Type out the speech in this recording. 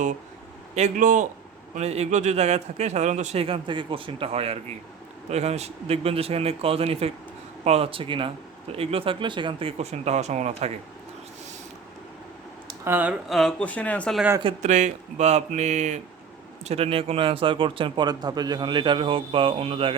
এগুলো মানে এগুলো যে জায়গায় থাকে সাধারণত সেইখান থেকে কোশ্চেনটা হয় আর কি। তো এখানে দেখবেন যে সেখানে cause and effect পাওয়া যাচ্ছে কি না, তো এগুলো থাকলে সেখান থেকে কোশ্চেনটা হওয়ার সম্ভাবনা থাকে। আর কোশ্চেনে অ্যান্সার লেখার ক্ষেত্রে বা আপনি সেটা নিয়ে কোনো অ্যান্সার করছেন পরের ধাপে, যেখানে লেটারে হোক বা অন্য জায়গায়।